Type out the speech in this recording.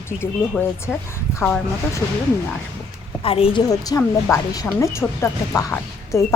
যেগুলো হয়েছে খাওয়ার মতো সেগুলো নিয়ে আসবো। আর এই যে হচ্ছে আমাদের বাড়ির সামনে ছোট্ট একটা পাহাড়, তো এই।